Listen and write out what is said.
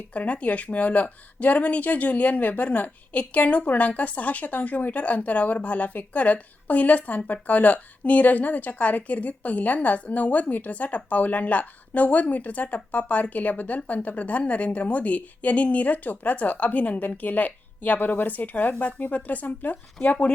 करण्यात यश मिळवलं. जर्मनीच्या ज्युलियन वेबरनं 91.6 मीटर अंतरावर भालाफेक करत पहिलं स्थान पटकावलं. नीरजनं त्याच्या कारकिर्दीत पहिल्यांदाच 90 मीटरचा टप्पा ओलांडला. 90 मीटरचा टप्पा पार केल्याबद्दल पंतप्रधान नरेंद्र मोदी यांनी नीरज चोप्राचं अभिनंदन केलंय. याबरोबरच हे ठळक बातमीपत्र संपलं. यापुढील.